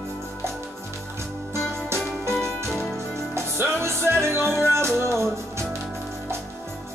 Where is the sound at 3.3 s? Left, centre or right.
Right.